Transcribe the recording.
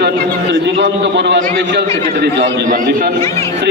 Shri Diganta Barua, special secretary Jal Jeevan Mission. Shri.